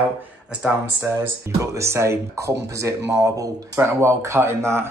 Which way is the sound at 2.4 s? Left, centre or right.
Right.